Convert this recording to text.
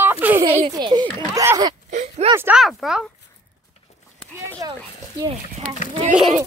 Satan. Girl, stop, bro. Diego. Yeah.